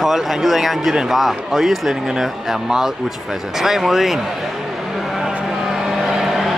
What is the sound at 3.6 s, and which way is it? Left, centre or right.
Speech, centre.